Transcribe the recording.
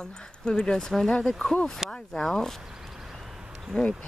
We were doing some there. The cool flags out. Very.